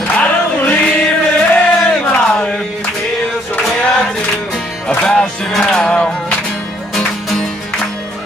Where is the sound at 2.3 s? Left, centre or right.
Centre.